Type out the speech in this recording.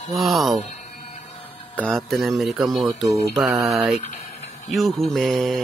Wow, Captain America motorbike. Yuhu man.